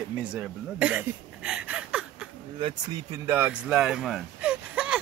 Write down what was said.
Miserable, not do that. Let sleeping dogs lie, man.